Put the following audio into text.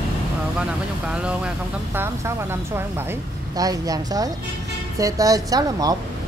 Con nào có nhu cầu alo nha, 088 635 627. Đây vàng sới CT 601.